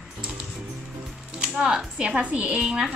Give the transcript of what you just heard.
ก็เสียภาษีเองนะคะ